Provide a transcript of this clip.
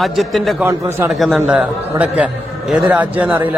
രാജ്യത്തിന്റെ കോൺഫറൻസ് നടക്കുന്നുണ്ട് ഇവിടൊക്കെ. ഏത് രാജ്യമെന്ന് അറിയില്ല.